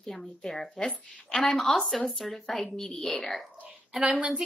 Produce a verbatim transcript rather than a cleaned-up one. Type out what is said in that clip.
Family therapist, and I'm also a certified mediator. And I'm Lindsay.